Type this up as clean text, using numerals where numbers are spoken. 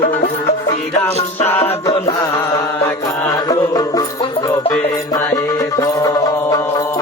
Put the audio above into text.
শ্রীরাম সাধনা কারো রবে নাই।